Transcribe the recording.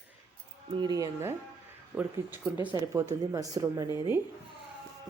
మీడియంగా ఉడికించుకుంటే సరిపోతుంది మష్రూమ్ అనేది.